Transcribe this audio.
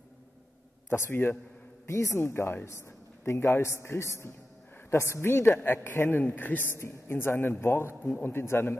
Dass wir diesen Geist, den Geist Christi, das Wiedererkennen Christi in seinen Worten und in seinem